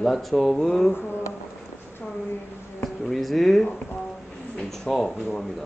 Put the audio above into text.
Lots of stories. Stories. About 그렇죠. 훌륭합니다.